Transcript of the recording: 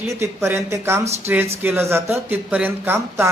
तिथपर्यंत ते काम स्ट्रेच केलं जातं, तिथपर्यंत काम.